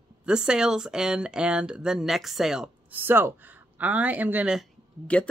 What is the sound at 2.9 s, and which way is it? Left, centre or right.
Speech, right.